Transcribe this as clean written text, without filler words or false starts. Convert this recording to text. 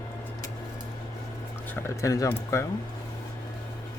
잘 되는지 한번 볼까요?